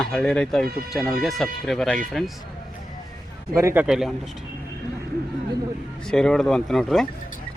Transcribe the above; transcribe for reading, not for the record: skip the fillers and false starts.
ಹಳ್ಳಿ ರೈತ ಯೂಟ್ಯೂಬ್ ಚಾನಲ್ಗೆ ಸಬ್ಸ್ಕ್ರೈಬರ್ ಆಗಿ ಫ್ರೆಂಡ್ಸ್. ಬರ್ರಿ ಕಾಕ, ಇಲ್ಲಿ ಒಂದಷ್ಟು ಸೇರಿ ಹೊಡೆದು ಅಂತ ನೋಡ್ರಿ.